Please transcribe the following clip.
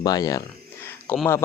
Buyer. Kung